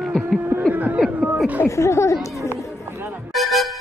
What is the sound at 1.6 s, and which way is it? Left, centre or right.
Speech, left.